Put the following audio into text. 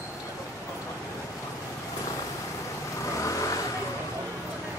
(no speech)